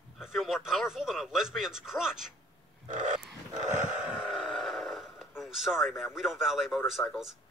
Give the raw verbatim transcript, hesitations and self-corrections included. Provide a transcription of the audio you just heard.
I feel more powerful than a lesbian's crotch. Oh, sorry, ma'am. We don't valet motorcycles.